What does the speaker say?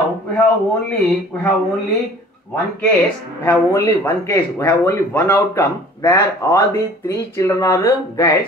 We have only one case, we have only one case, we have only one outcome where all the three children are girls.